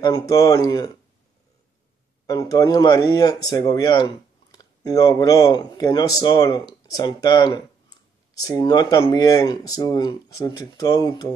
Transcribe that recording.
Antonio María Segoviano logró que no solo Santa Anna, sino también su sustituto.